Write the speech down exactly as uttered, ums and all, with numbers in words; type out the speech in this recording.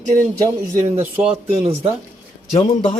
Cam üzerinde su attığınızda camın daha